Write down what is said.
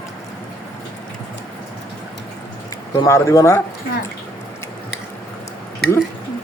তো মার দিব না? হ্যাঁ। হুম।